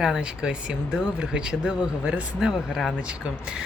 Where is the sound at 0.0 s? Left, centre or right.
Centre.